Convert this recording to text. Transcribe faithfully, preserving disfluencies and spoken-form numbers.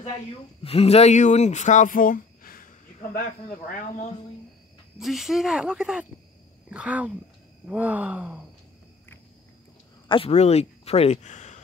Is that you? Is that you in cloud form? Did you come back from the ground, Lonely? Did you see that? Look at that cloud. Whoa. That's really pretty.